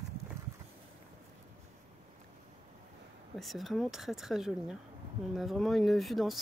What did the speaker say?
Ouais, c'est vraiment très très joli, hein. On a vraiment une vue d'ensemble.